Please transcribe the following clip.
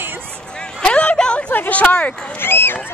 Hey, look, that looks like a shark.